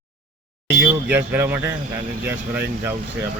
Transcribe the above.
ગયો ગેસ ભરવા માટે, કારણ કે ગેસ ભરાઈને જવું છે આપણે.